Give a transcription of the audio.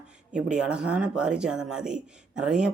இப்படி அழகான பாரிஜாதம் மாதிரி நிறைய.